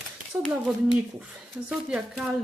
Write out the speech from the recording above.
Co dla wodników? Zodiakalny.